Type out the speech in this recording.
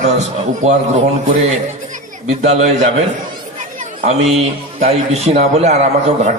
উপহার গ্রহণ করে বিদ্যালয়ে যাবেন। আমি তাই বেশি না বলে আর আমাকেও ঘাট।